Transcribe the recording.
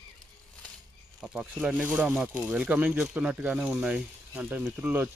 ఆ పక్షులన్నీ కూడా మాకు వెల్కమింగ్ చెప్తున్నట్టుగానే ఉన్నాయి. అంటే మిత్రులు.